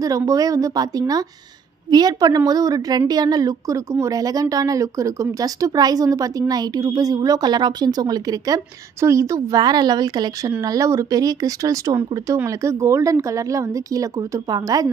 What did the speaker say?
ரொம்பவே வந்து பார்த்திங்கன்னா வியர் பண்ணும்போது ஒரு ட்ரெண்டியான லுக் இருக்கும், ஒரு எலகண்ட்டான லுக் இருக்கும். ஜஸ்ட் ப்ரைஸ் வந்து பார்த்திங்கன்னா 80 ருபீஸ். இவ்வளோ கலர் ஆப்ஷன்ஸ் உங்களுக்கு இருக்குது. ஸோ இது வேறு லெவல் கலெக்ஷன். நல்ல ஒரு பெரிய கிறிஸ்டல் ஸ்டோன் கொடுத்து உங்களுக்கு கோல்டன் கலரில் வந்து கீழே கொடுத்துருப்பாங்க.